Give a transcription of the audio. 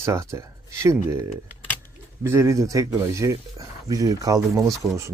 Sahte. Şimdi bize Reeder Teknoloji videoyu kaldırmamız konusunda.